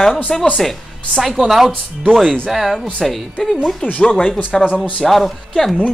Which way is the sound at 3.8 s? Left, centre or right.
Left.